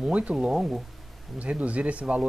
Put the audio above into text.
Muito longo. Vamos reduzir esse valor.